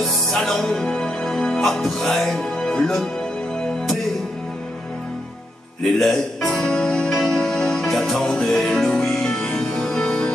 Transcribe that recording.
Salon après le thé, les lettres qu'attendait Louis.